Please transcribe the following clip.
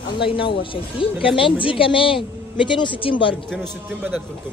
الله ينور. شايفين كمان دي كمان 260 برضه. 260 بدل 300.